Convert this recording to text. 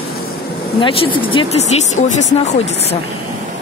Значит, где-то здесь офис находится.